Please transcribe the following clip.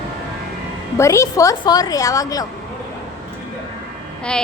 ಬರೀ 4 4 ಯಾವಾಗಲೂ.